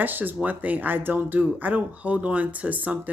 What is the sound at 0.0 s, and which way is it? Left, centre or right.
Speech, right.